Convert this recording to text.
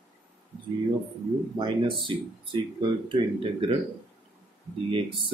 G of u minus u is equal to integral dx.